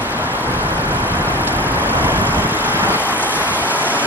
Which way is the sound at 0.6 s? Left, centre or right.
Right.